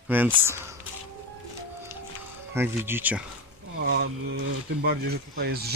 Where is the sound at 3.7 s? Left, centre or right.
Right.